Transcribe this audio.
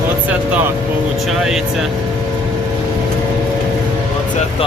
Оце так виходить. Оце.